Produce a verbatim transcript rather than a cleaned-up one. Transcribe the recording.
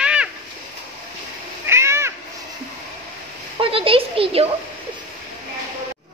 For today's video,